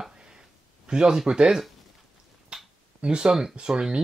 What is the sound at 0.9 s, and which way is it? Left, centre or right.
Speech, right.